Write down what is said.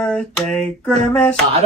Birthday, Grimace. I